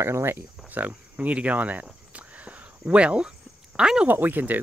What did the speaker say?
Not going to let you. So you need to get on that. Well, I know what we can do.